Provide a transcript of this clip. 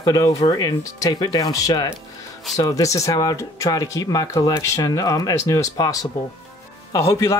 It over and tape it down shut. So this is how I try to keep my collection as new as possible. I hope you like.